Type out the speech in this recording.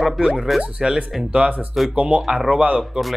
Rápido mis redes sociales, en todas estoy como @doctorleo.